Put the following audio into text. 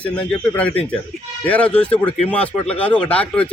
అని చెప్పి ప్రకటించారు. తీరా చూస్తే ఇప్పుడు కిమ్ హాస్పిటల్ కాదు, ఒక డాక్టర్.